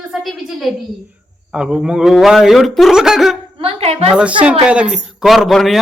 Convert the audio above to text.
साठी बी जिलेबी. अगं मग वा, एवढी पुरलं का ग? मग काय, बस. मला शंका यायला लागली कर.